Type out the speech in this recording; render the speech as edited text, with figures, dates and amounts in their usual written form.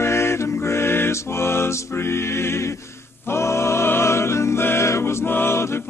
And grace was free. Pardon there was multiplied.